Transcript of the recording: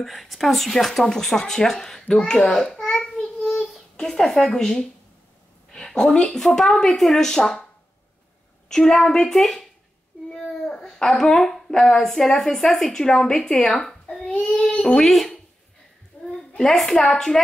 C'est pas un super temps pour sortir. Donc, qu'est-ce que t'as fait à Goji? Romy, faut pas embêter le chat. Tu l'as embêté? Non. Ah bon? Bah, si elle a fait ça, c'est que tu l'as embêté, hein? Oui. Oui. Laisse-la, tu laisses.